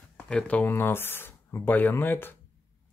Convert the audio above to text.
Это у нас байонет.